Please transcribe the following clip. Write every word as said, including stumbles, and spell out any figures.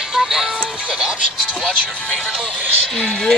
Now you have options to watch your favorite movies.